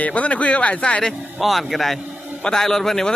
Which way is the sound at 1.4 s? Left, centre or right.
Centre.